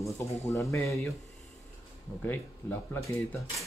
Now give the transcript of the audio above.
Corpuscular medio, ¿okay? Las plaquetas.